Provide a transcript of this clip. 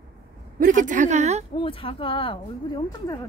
왜 이렇게 작아? 어, 작아. 얼굴이 엄청 작아.